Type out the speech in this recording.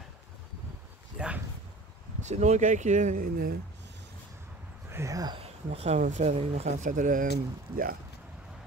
Ja, zit nog een kijkje in. Ja, dan gaan we verder. We gaan verder, ja.